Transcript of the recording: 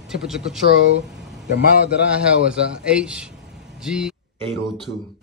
Temperature control. The model that I have is a HG 802.